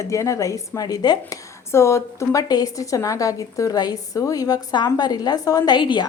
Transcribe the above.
ಮಧ್ಯಾಹ್ನ ರೈಸ್ ಮಾಡಿದ್ದೆ. ಸೊ ತುಂಬ ಟೇಸ್ಟಿ ಚೆನ್ನಾಗಾಗಿತ್ತು ರೈಸು. ಇವಾಗ ಸಾಂಬಾರಿಲ್ಲ, ಸೊ ಒಂದು ಐಡಿಯಾ.